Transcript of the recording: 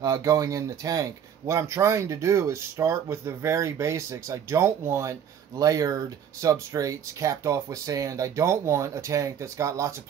going in the tank. What I'm trying to do is start with the very basics. I don't want layered substrates capped off with sand. I don't want a tank that's got lots of